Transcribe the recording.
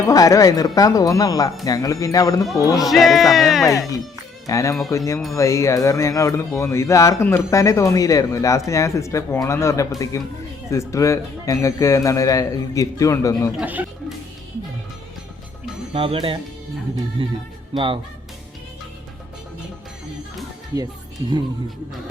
ഹരമായി, നിർത്താൻ തോന്നണില്ല. ഞങ്ങൾ പിന്നെ അവിടുന്ന് പോകുന്നു, കാര്യം സമയം വൈകി. ഞാൻ അമ്മക്കുഞ്ഞും വൈകി, അത് കാരണം ഞങ്ങൾ അവിടുന്ന് പോകുന്നു. ഇത് ആർക്കും നിർത്താനേ തോന്നിയില്ലായിരുന്നു. ലാസ്റ്റ് ഞാൻ സിസ്റ്ററെ പോകണമെന്ന് പറഞ്ഞപ്പോഴത്തേക്കും സിസ്റ്റർ ഞങ്ങൾക്ക് എന്താണ് ഗിഫ്റ്റ് കൊണ്ടുവന്നു. ബാബയുടെ വാവ്, യെസ്.